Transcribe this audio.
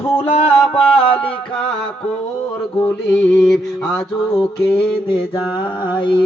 ধুলা বালি কাকর গুলি আজও কেঁদে যায়।